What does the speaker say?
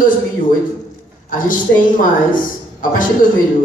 2008, a gente tem mais, a partir de 2008,